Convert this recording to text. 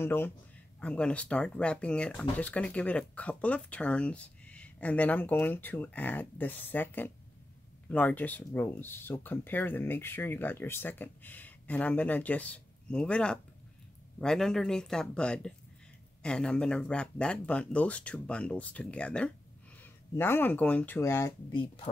I'm going to start wrapping it. I'm just going to give it a couple of turns, and then I'm going to add the second largest rose. So compare them, make sure you got your second. And I'm going to just move it up right underneath that bud, and I'm going to wrap those two bundles together. Now I'm going to add the